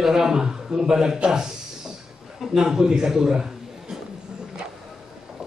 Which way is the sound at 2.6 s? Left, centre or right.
Centre.